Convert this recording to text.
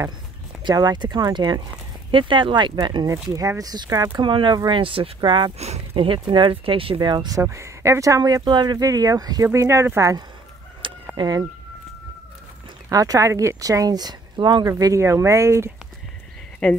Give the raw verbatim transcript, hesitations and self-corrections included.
If y'all like the content, hit that like button. If you haven't subscribed, come on over and subscribe and hit the notification bell, so every time we upload a video, you'll be notified. And I'll try to get Shane's longer video made. And